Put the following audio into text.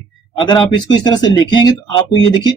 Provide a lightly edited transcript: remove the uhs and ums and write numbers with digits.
अगर आप इसको इस तरह से लिखेंगे तो आपको ये देखिए।